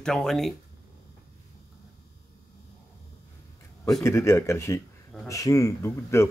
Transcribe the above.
Wani. Barki daɗe a ƙarshe, shin duk da.